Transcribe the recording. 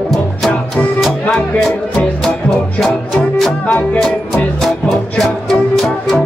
Pork chops, my girl tastes like pork chops. My girl tastes like pork chops.